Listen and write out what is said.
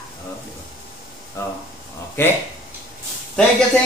Oh, di ba? Oh, okay. Thank you, thank